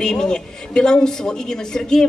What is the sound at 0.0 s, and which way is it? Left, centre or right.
A woman's voice, centre.